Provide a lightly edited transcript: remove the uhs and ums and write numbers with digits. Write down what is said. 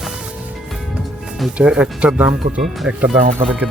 এটা একটা দাম কত? একটা দাম আপনাদেরকে।